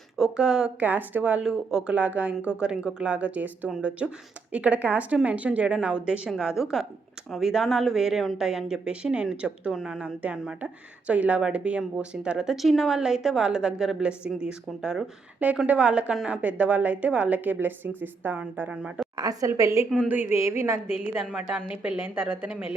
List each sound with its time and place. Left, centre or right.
0.2 s speech: centre
0.8 s a woman's voice: right
1.4 s speech: centre
1.9 s speech: right
6.6 s speech: centre
10.2 s speech: right
12.6 s a woman's voice: centre; by 18.3 s right
18.7 s speech: right
19.5 s a woman's voice: right
20.0 s a woman's voice: right
20.3 s a woman's voice: right
21.2 s speech: centre
21.7 s a woman's voice: right